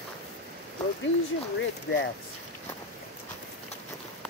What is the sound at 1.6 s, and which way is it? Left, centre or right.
Speech, left.